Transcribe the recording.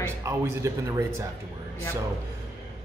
There's always a dip in the rates afterwards. Yep. So.